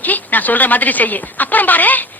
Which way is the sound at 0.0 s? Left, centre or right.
Left.